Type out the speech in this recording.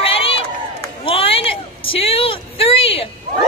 Ready? 1, 2, 3.